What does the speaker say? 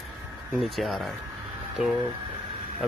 नीचे आ रहा है। तो।